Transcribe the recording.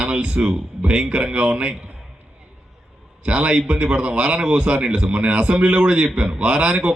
Channels భయంకరంగా ఉన్నాయి, చాలా ఇబ్బంది పడతాం. వారానికి ఒకసారి నీళ్ళు వస్తాయి. మొన్న నేను అసెంబ్లీలో కూడా చెప్పాను, వారానికి.